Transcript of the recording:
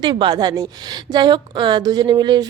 বাধা নেই। যাই হোক, দুজনে মিলে।